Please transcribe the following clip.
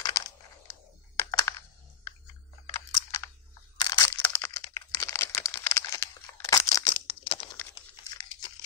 (no speech)